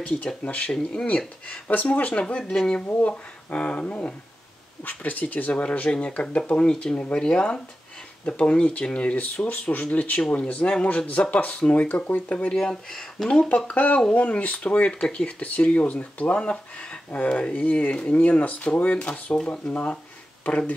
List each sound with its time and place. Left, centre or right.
0.4 s speech: left
2.9 s speech: left
12.5 s speech: centre
13.7 s speech: left
14.9 s speech: centre